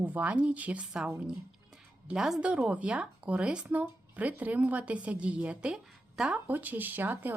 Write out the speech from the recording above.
У ванні чи в сауні. Для здоров'я корисно притримуватися дієти та очищати.